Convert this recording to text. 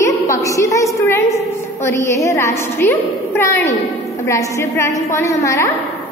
पक्षी था स्टूडेंट्स, और ये है राष्ट्रीय प्राणी। अब राष्ट्रीय प्राणी कौन है हमारा?